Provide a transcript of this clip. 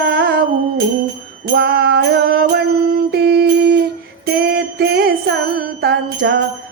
जाऊ वाळवंटी, तेथे संतांच्या.